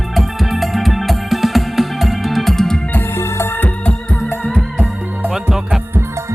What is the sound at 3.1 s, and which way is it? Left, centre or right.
Music, left.